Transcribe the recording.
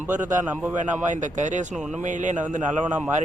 நம்புறதா நம்ப வேணாமா, இந்த கதிரேசன் உண்மையிலே நான் வந்து நல்லவனா மாறி.